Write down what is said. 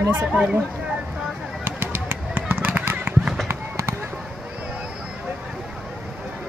से पहले।